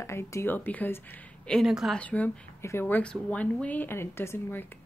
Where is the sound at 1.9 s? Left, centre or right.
Centre.